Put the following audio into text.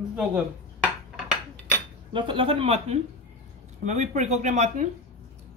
So good. Look at the mutton. Remember we pre-cooked the mutton?